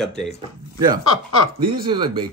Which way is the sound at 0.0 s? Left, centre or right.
Centre.